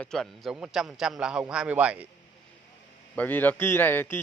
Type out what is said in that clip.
Chuẩn giống 100% là hồng 27. Bởi vì là ki này ki.